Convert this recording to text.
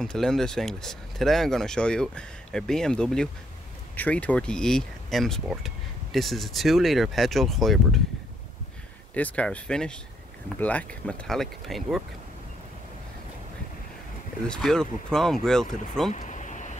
To Linders Finglas. Today I'm going to show you a BMW 330e M Sport. This is a 2 litre petrol hybrid. This car is finished in black metallic paintwork. This beautiful chrome grille to the front.